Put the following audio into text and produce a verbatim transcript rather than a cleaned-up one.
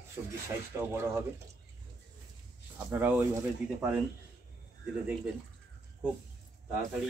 সবজির সাইজটাও বড় হবে। আপনারাও ওইভাবে দিতে পারেন, দিলে দেখবেন খুব তাড়াতাড়ি।